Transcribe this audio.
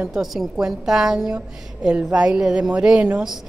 150 años, el baile de morenos.